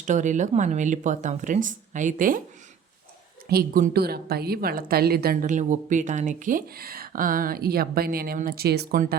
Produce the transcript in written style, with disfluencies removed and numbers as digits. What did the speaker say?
స్టోరీలోకి మనం వెళ్ళిపోతాం ఫ్రెండ్స్. అయితే ఈ గుంటూరు అబ్బాయి వాళ్ళ తల్లిదండ్రుల్ని ఒప్పించడానికి ఈ అబ్బాయి నేనేమన్నా చేసుకుంటా.